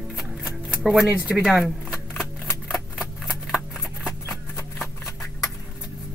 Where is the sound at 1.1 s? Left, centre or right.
Right.